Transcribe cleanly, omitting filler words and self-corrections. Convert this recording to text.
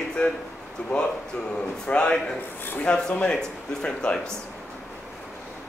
To fried, and we have so many different types.